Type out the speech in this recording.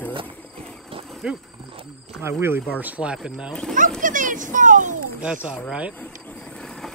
Ooh, my wheelie bar's flapping now. Look at these phones! That's all right.